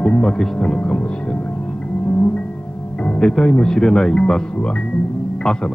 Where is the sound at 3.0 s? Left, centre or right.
Centre.